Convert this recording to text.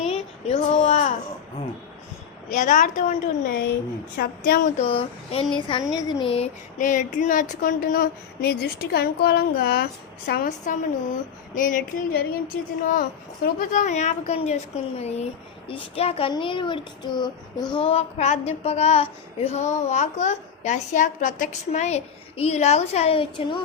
యెహోవా, యథార్థవంతుడనై సత్యముతో నేను నీ సన్నిధిని నేను ఎట్లు నడుచుకుంటునో, నీ దృష్టికి అనుకూలంగా సమస్తమును నేను ఎట్లు జరిగించితినో కృపతో జ్ఞాపకం చేసుకునమని హిజ్కియా కన్నీరు విడుచుతూ యెహోవాకు ప్రార్థింపగా, యెహోవా వాక్కు యెషయాకు ప్రత్యక్షమై ఈలాగు సెలవిచ్చెను.